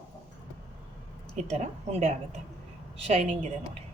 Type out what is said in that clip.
ಈ ಥರ ಉಂಡೆ ಆಗುತ್ತೆ. ಶೈನಿಂಗ್ ಇದೆ ನೋಡಿ.